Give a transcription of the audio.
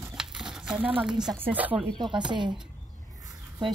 Sana maging successful ito kasi.